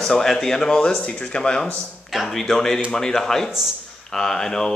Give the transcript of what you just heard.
So at the end of all this, Teachers Can Buy Homes going to be donating money to Heights. I know.